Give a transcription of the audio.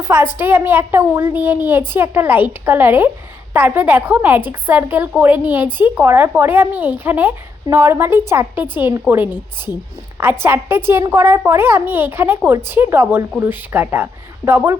ফার্স্টেই আমি একটা উল নিয়ে নিয়েছি একটা লাইট কালারের। তারপরে দেখো ম্যাজিক সার্কেল করে নিয়েছি। করার পরে আমি এইখানে নর্মালি 4টে চেন করে নিচ্ছি। আর 4টে চেন করার পরে আমি এখানে করছি ডবল ক্রুশ কাটা। ডবল।